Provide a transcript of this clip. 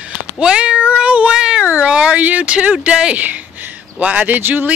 Where, oh, where are you today? Why did you leave?